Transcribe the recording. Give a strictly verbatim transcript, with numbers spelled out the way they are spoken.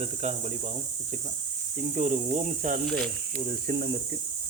இதுக்காக வழிபாகவும் வச்சுக்கலாம். இங்கே ஒரு ஓம் சார்ந்த ஒரு சின்னம் இருக்குது.